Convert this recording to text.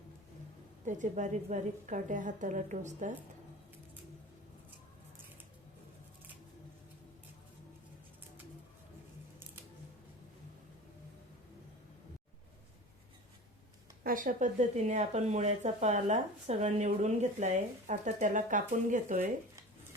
त्याचे बारीक बारीक काट्या हाताला टोचतात. अशा पद्धतीने आपण मुळ्याचा पाला सगळा निवडून घेतला आहे. आता त्याला कापून घेतोय.